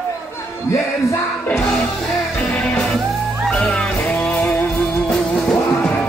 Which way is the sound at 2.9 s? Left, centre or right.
Centre.